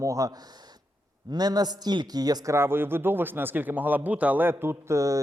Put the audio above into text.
Не настільки яскравою і видовищною, наскільки могла бути, але тут.